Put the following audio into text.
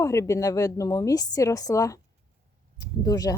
Погребі на видному місці росла. Дуже.